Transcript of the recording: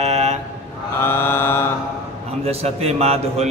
আ। হামজার সাথে মাদ হলে।